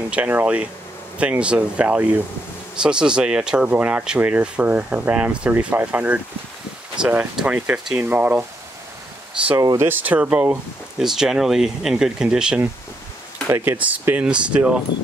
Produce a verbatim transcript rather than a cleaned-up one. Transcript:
Generally things of value. So this is a, a turbo and actuator for a Ram thirty-five hundred. It's a twenty fifteen model. So this turbo is generally in good condition. Like, it spins still.